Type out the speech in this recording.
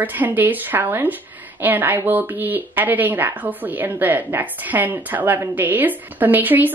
10 days challenge, and I will be editing that hopefully in the next 10 to 11 days. But make sure you